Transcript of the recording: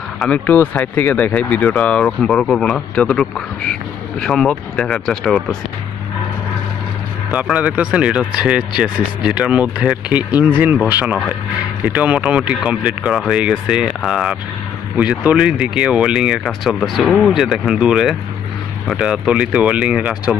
আমি একটু সাইড থেকে দেখাই, ভিডিওটা ওরকম বড় করবো না, যতটুকু সম্ভব দেখার চেষ্টা করতেছি। তো আপনারা দেখতেছেন এটা হচ্ছে চেসিস, যেটার মধ্যে আর কি ইঞ্জিন বসানো হয়। এটাও মোটামুটি কমপ্লিট করা হয়ে গেছে। আর ওই যে তলির দিকে ওয়েল্ডিংয়ের কাজ চলতেছে, ওই যে দেখেন দূরে ওটা তলিতে ওয়েল্ডিংয়ের কাজ চলতেছে।